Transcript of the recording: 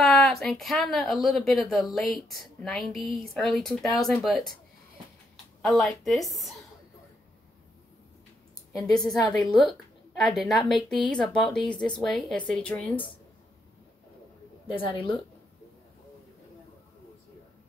Vibes and kind of a little bit of the late 90s, early 2000s, but I like this. And this is how they look. I did not make these. I bought these this way at Citi Trends. That's how they look.